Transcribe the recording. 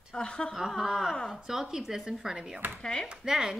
So I'll keep this in front of you. Okay. Then